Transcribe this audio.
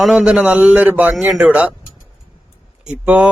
കാണുമ്പോൾ തന്നെ നല്ലൊരു ഭംഗിയുണ്ട് ഇവിടെ. ഇപ്പോ.